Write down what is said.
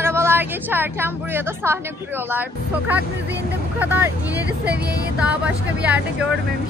Arabalar geçerken buraya da sahne kuruyorlar. Sokak müziğinde bu kadar ileri seviyeyi daha başka bir yerde görmemiştim.